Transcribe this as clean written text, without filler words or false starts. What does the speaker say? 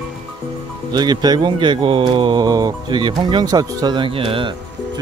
저기 백운계곡 저기 홍경사 주차장에.